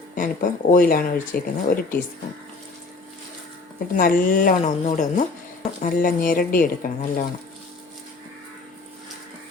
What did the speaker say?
ഞാനിപ്പോൾ ഓയിലാണ് ഒഴിച്ചേക്കുന്നത്, 1 ടീസ്പൂൺ. എന്നിട്ട് നല്ലോണം ഒന്നുകൂടെ ഒന്ന് നല്ല ഞെരടി എടുക്കണം, നല്ലോണം.